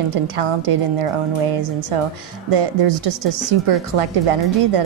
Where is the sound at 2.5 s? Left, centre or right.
Right.